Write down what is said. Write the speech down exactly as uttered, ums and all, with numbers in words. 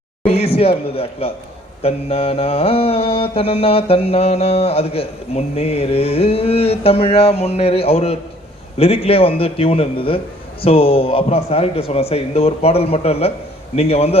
ஈஸியாக இருந்தது ஆக்சுவலாக. தன்னானா தனனா தன்னானா, அதுக்கு முன்னேறு தமிழா முன்னேறு, அவர் லிரிக்லேயே வந்து டியூன் இருந்தது. ஸோ அப்புறம் சாரிகிட்ட சொன்னேன், சார், இந்த ஒரு பாடல் மட்டும் இல்லை, நீங்கள் வந்து.